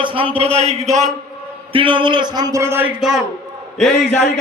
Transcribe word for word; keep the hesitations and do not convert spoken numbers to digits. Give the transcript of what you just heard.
সাম্প্রদায়িক দল, তৃণমূল সাম্প্রদায়িক দল, এই জায়গা।